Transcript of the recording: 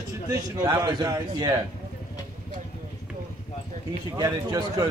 Traditional That was a, yeah. He should get it just because.